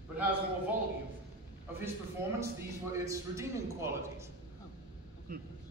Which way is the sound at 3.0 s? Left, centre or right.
Centre.